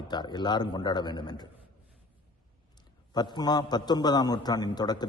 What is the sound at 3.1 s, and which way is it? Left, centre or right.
A man's voice, centre.